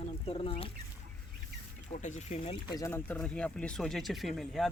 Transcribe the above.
नंतर ना कोट्याची फिमेल, त्याच्यानंतर ही आपली सोज्याची फिमेल. ह्या.